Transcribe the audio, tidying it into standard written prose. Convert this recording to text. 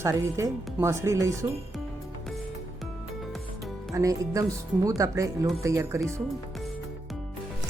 સારી રીતે મસળી લઈશું અને એકદમ સ્મૂથ આપણે લોટ તૈયાર કરીશું.